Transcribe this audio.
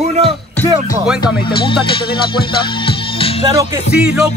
1, tiempo. Cuéntame, ¿te gusta que te den la cuenta? Claro que sí, loco.